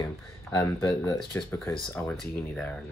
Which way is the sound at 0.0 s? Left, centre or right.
Centre.